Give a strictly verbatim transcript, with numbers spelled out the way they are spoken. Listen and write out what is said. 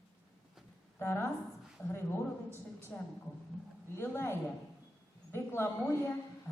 Тарас Григорович Шевченко. Лілея. Декламує.